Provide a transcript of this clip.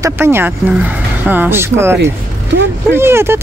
Это понятно. А, Ой, шоколад. Смотри. Нет, это